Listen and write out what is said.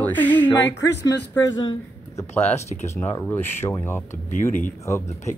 Opening my Christmas present. The plastic is not really showing off the beauty of the pig.